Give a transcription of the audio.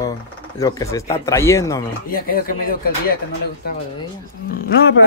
Lo que se está trayendo, ¿no? Y aquello que me dijo que el día que no le gustaba de ella. No, pero.